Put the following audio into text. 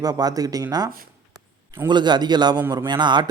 பார்த்துக்கிட்டிங்கன்னா உங்களுக்கு அதிக லாபம் வரும். ஏன்னா ஆட்டு